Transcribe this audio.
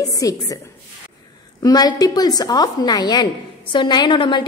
6. Multiples of 9. So 9ஓட.